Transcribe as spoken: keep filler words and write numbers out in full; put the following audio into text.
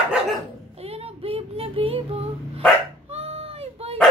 Ayan na, babe na babe, oh. Ay, bye.